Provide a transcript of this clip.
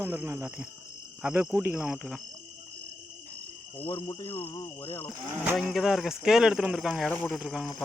வந்துடணும் எல்லாத்தையும் அப்படியே கூட்டிக்கலாம் ஓட்டுக்கலாம். ஒவ்வொரு மூட்டையும் ஒரே அளவு. அதான் இங்கே தான் இருக்க ஸ்கேல் எடுத்துகிட்டு வந்திருக்காங்க, எடை போட்டுட்டு இருக்காங்க.